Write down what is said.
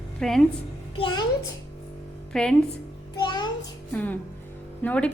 Friends. Friends. Friends. Friends. ಹ್ಞೂ, ನೋಡಿ.